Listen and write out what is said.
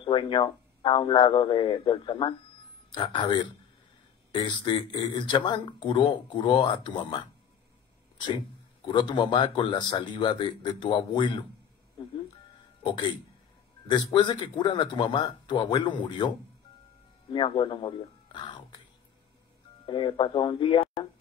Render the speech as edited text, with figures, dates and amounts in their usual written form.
Sueño a un lado del chamán. A ver, el chamán curó a tu mamá, ¿sí? Curó a tu mamá con la saliva de tu abuelo. Ok. Después de que curan a tu mamá, ¿tu abuelo murió? Mi abuelo murió. Ah, ok. Pasó un día.